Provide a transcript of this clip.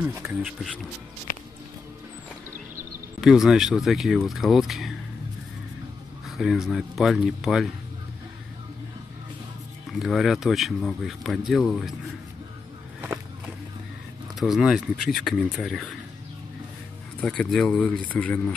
Это, конечно, пришло. Купил, значит, вот такие вот колодки. Хрен знает, паль, не паль. Говорят, очень много их подделывают. Кто знает, напишите в комментариях. Вот так это дело выглядит уже на